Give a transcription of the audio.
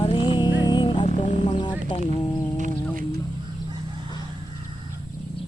Ring atong mga tanom.